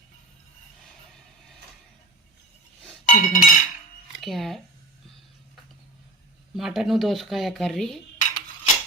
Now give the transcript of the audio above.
ఇదిగోండి మటను దోసకాయ కర్రీ.